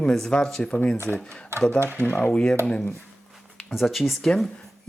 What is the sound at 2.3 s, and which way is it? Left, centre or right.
Speech, centre.